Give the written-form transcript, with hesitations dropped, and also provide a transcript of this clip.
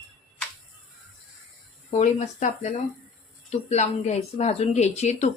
पोळी मस्त आपल्याला तूप लावून घ्यायचं, भाजून घ्यायची तूप.